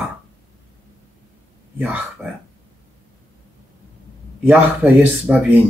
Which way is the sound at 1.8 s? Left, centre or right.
Centre.